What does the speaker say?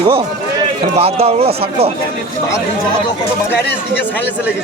গো বাদ দাও ওগুলো শাক। গাড়ি।